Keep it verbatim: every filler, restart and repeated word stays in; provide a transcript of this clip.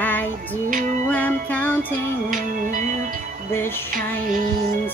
I do, I'm counting on you, the shining.